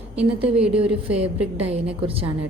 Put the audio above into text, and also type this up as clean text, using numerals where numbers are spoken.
ഇന്നത്തെ വീഡിയോ ഒരു ഫാബ്രിക് ഡൈനെ കുറിച്ചാണ്.